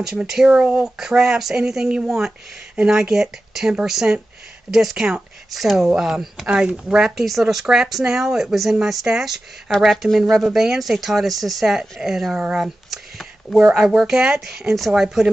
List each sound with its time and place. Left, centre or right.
0.0 s speech: centre
0.8 s speech: centre
7.2 s speech: centre
7.6 s speech: centre
12.5 s a sound: centre
13.7 s speech: centre